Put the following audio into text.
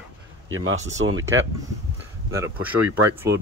Your master cylinder cap. That'll push all your brake fluid.